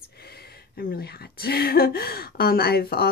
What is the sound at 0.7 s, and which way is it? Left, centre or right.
A woman's voice, left.